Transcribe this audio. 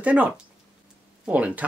They're not all